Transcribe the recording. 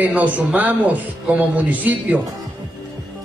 Nos sumamos como municipio.